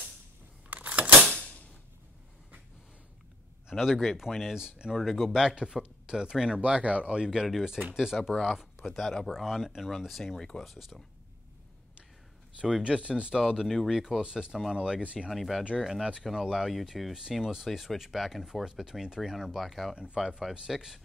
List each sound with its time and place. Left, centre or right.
0.7 s camera: right
1.3 s a sound: centre
3.7 s speech: centre
4.9 s speech: centre
6.6 s speech: right
7.9 s speech: centre
8.2 s speech: centre
9.3 s speech: centre
12.8 s speech: centre
14.7 s speech: centre
15.3 s speech: centre
15.6 s speech: centre